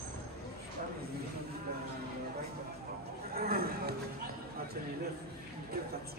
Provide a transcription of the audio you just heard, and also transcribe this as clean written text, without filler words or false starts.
סתם הזמינו אותי הביתה, אבל עד שאני אלך, אני אתן לך.